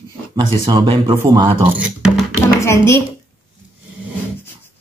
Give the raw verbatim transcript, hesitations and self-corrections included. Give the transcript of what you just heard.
Ma se sono ben profumato. Fammi senti?